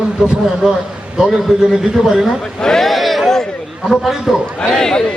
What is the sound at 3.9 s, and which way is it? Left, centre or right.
Speech, centre.